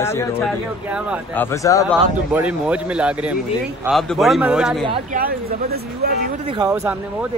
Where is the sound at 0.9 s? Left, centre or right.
Centre.